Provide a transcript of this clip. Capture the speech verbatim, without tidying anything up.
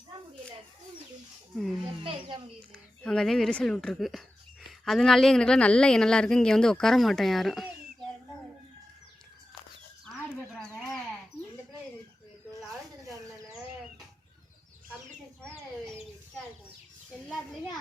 அங்கே தான் விரிசல் விட்ருக்கு. அதனாலே எங்களுக்கெல்லாம் நல்ல நல்லா இருக்குது. இங்கே வந்து உட்கார மாட்டோம் யாரும். எல்லாத்துலேயுமே.